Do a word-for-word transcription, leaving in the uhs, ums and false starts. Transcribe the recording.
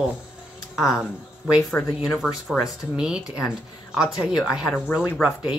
Um, way for the universe for us to meet. And I'll tell you, I had a really rough day.